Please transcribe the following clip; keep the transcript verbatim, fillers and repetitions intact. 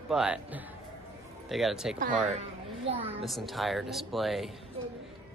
But they gotta take apart this entire display.